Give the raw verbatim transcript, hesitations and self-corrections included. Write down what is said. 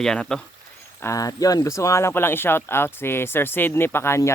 Na to. At yon, gusto ko nga lang palang i-shout out si Sir Sidney Pacanya.